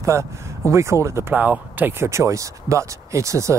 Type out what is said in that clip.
And we call it the Plough, take your choice, but it's as a